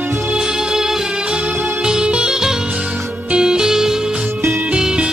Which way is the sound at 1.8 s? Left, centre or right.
Centre.